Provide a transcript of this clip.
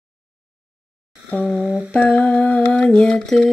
O Panie, Ty